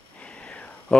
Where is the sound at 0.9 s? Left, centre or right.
Centre.